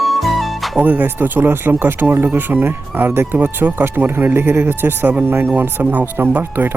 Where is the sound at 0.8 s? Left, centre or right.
Right.